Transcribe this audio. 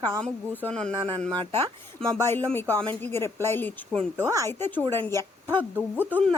కాము కూర్చొని ఉన్నాను అనమాట, మొబైల్లో మీ కామెంట్లకి రిప్లైలు ఇచ్చుకుంటూ. అయితే చూడండి ఎట్లా దువ్వుతుంది.